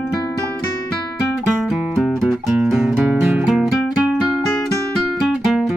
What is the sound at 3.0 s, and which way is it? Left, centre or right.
Music, centre.